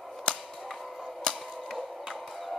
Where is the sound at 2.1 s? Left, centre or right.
Centre.